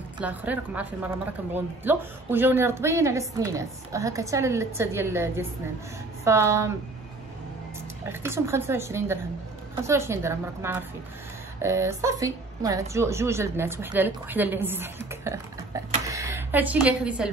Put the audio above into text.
الآخرين، راكم عارفين مرة مرة كنبغيو نبدلو، وجاوني رطبين على السنينات هكا حتى على اللثة ديال السنان. ف خديتهم 25 درهم، 25 درهم راكم عارفين. صافي المهم جوج البنات، وحده لك وحده اللي عزيز عليك. هادشي اللي خديته.